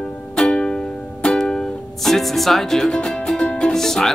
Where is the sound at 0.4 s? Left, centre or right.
Centre.